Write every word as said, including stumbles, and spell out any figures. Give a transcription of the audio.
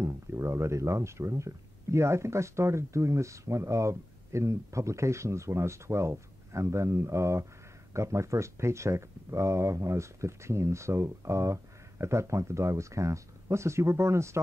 You were already launched, weren't you? Yeah, I think I started doing this when, uh, in publications when I was twelve, and then uh, got my first paycheck uh, when I was fifteen, so uh, at that point the die was cast. What's this? You were born in Stockholm.